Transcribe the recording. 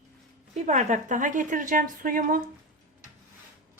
Bir bardak daha getireceğim suyumu.